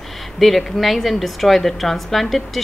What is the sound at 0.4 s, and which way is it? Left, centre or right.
A woman's voice, centre.